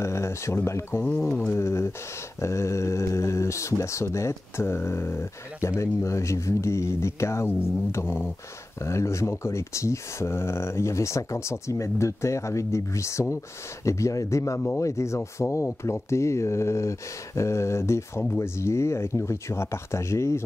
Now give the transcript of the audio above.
Sur le balcon, sous la sonnette. Il y a même, j'ai vu des cas où dans un logement collectif, il y avait 50 cm de terre avec des buissons. Eh bien, des mamans et des enfants ont planté des framboisiers avec nourriture à partager.